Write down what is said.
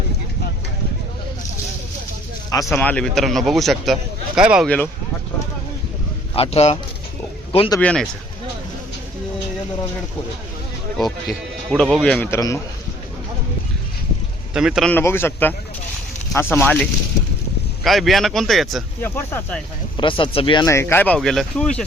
असा माल आहे मित्रांनो, बघू शकता. काय भाव गेलो? 18. कोणतं बियाणं आहे सर? ओके, पुढं बघूया मित्रांनो. तर मित्रांनो, बघू शकता, असा माल आहे. काय बियाणं कोणतं याचं? प्रसादचं आहे साहेब. प्रसादचं बियाणं आहे. काय भाव गेलं? 2400.